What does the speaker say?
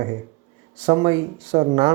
રહે. સમયસર નાણાં.